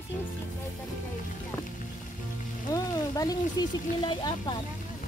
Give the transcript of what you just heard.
Sisig ay kanila. Baling yung sisig nila ay apat.